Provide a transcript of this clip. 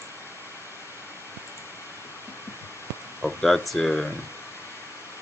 Of that.